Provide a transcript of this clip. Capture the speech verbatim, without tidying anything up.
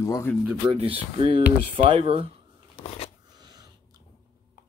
Welcome to Britney Spears Fiverr.